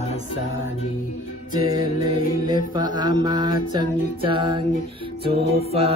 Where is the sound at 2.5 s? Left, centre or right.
Centre.